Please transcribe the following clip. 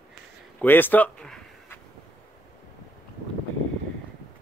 Questo.